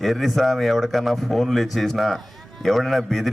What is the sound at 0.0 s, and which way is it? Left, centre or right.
Speech, centre.